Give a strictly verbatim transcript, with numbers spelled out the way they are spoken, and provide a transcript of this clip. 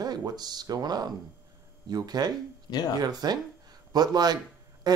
What's going on? You okay? You Yeah. got a thing? But like,